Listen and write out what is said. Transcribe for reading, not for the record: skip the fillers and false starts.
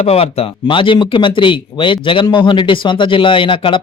వార్త. మాజీ ముఖ్యమంత్రి వైఎస్ జగన్మోహన్ రెడ్డి సొంత జిల్లా అయిన కడప.